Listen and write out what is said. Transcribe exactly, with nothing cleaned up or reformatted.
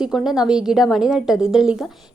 ಕೊಂಡೆ ನಾವು ಈ ಗಿಡ ಮಾಡಿ ನೆಟ್ಟದ್ದು. ಇದರಲ್ಲಿ ಈಗ.